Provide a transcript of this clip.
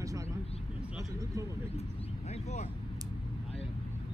Nice try, man. That's a good cover. 9-4.